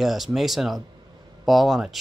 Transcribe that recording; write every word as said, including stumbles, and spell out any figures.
S. Mason, a ball on a